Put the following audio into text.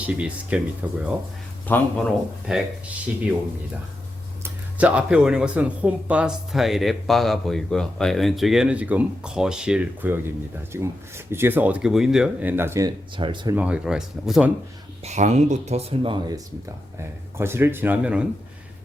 12 square meter고요. 방 번호 112호입니다. 자, 앞에 보이는 것은 홈바 스타일의 바가 보이고요. 왼쪽에는 지금 거실 구역입니다. 지금 이쪽에서 어떻게 보이는데요? 나중에 잘 설명하도록 하겠습니다. 우선 방부터 설명하겠습니다. 거실을 지나면은